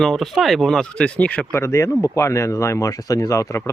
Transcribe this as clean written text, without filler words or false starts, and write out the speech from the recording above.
Знову розтає, бо в нас цей сніг ще передає, ну буквально, я не знаю, може сьогодні-завтра.